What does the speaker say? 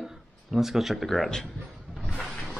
Let's go check the garage.